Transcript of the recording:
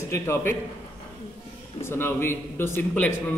Topic. So now we do simple experiment.